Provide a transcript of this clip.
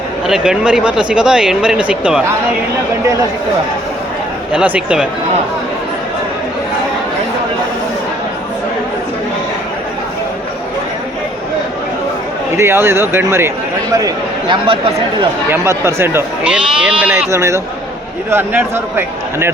ಅಂದರೆ ಗಂಡು ಮರಿ ಮಾತ್ರ ಸಿಗೋದಾ, ಹೆಣ್ಮರಿನೂ ಸಿಗ್ತವ? ಹೆಣ್ಣು ಗಂಡು ಎಲ್ಲ ಸಿಗ್ತವೆ. ಎಲ್ಲ ಸಿಗ್ತವೆ. ಇದು ಯಾವುದು? ಇದು ಗಂಡು ಮರಿ? ಗಂಡು ಮರಿ 80% ಇದು. 80%. ಏನು ಬೆಲೆ ಆಯ್ತದಣ್ಣ ಇದು? ಇದು 12,000 ರೂಪಾಯಿ. 12.